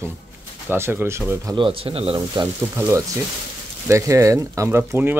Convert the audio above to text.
তো আশা করি সবাই ভালো আছেন। আল্লাহর রহমতে আমি খুব ভালো আছি। দেখেন, আমরা পূর্ণিমা।